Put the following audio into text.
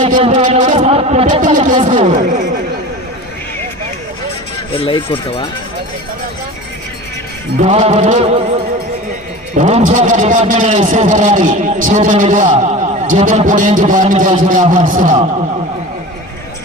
కేసులు. లైక్ కొడతావా? గౌరవపతులు హోంశాఖ డిపార్ట్మెంట్ ఎస్ఐ గారి చేతుల మీదుగా జతను పోటీ నుంచి ప్రారంభించాల్సిందిగా ఆహ్వానిస్తున్నాం.